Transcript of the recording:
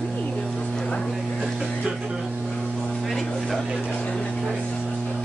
Ready?